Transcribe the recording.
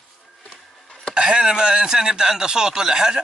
أحيانا ما الإنسان يبدا عنده صوت ولا حاجة.